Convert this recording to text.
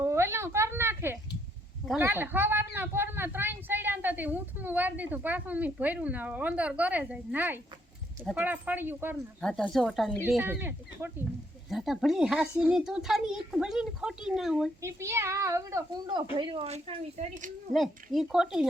ઓલું કર નાખે. કાલે સવારના પોરમાં ત્રણ સડ્યા હતા તે ઊંઠનું વાર દીધું, પાછું મેં ભર્યું ને અંદર ગરે જાય નાય ફળા ફળિયું કર નાખે. હા તો જો અટાણે બે ખોટી નથી. જાતા ભલી હાસી ની તું થાની એક ભલી ને ખોટી ના હોય. ઈ પીએ આ અવડો કુંડો ભર્યો હોય કામી તરી. લે, ઈ ખોટી.